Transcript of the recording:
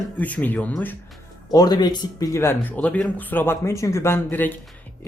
3 milyonmuş. Orada bir eksik bilgi vermiş olabilirim. Kusura bakmayın çünkü ben direkt